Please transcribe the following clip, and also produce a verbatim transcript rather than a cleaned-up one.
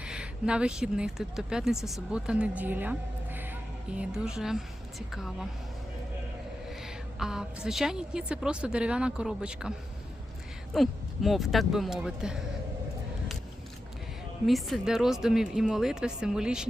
На вихідних, тобто п'ятниця, субота, неділя. І дуже цікаво. А в звичайні дні це просто дерев'яна коробочка. Ну, мов, так би мовити. Місце для роздумів і молитви, символічне.